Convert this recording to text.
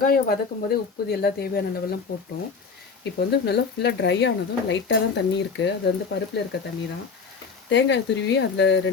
வெங்காயம் வதக்கும் போதே உப்பு எல்லாம் தேவையான அளவெல்லாம் போட்டோம். இப்போ வந்து நல்லா ஃபுல்லாக ட்ரை ஆனதும் லைட்டாக தான் தண்ணி இருக்குது. அது வந்து பருப்பில் இருக்க தண்ணி தான். தேங்காய் துருவி அதில்.